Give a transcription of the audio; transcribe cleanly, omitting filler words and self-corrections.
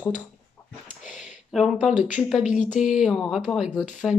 Autres. Alors on parle de culpabilité en rapport avec votre famille.